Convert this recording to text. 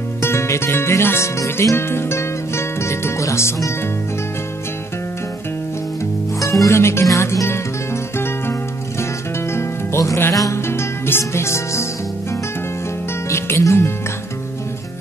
Me tendrás muy dentro de tu corazón. Júrame que nadie borrará mis besos y que nunca.